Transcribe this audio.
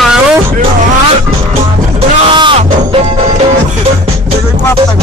Jo?